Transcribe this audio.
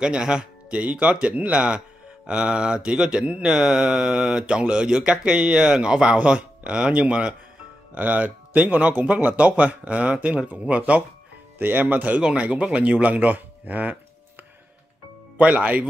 Cả nhà ha. Chỉ có chỉnh là chọn lựa giữa các cái ngõ vào thôi. Nhưng mà tiếng của nó cũng rất là tốt ha. Tiếng nó cũng rất là tốt. Thì em thử con này cũng rất là nhiều lần rồi. Quay lại.